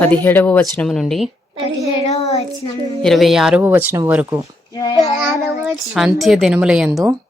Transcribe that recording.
17వ వచనము నుండి 26వ వచనం వరకు. అంత్య దినములయందు.